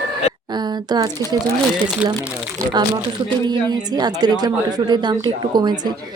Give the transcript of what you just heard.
তো আজকে সেজন্য এসেছিলাম। আর মটরশুঁটি নিয়ে নিয়েছি। আজকে দেখলাম মটরশুঁটির দামটা একটু কমেছে।